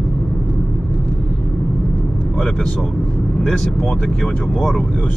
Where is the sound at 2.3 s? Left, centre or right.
Centre.